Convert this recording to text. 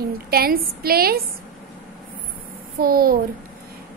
In tens place 4.